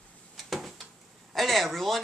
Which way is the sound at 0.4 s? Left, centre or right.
Centre.